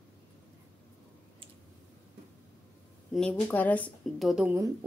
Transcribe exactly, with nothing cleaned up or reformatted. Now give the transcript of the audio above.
नींबू का रस दो दो बूंद।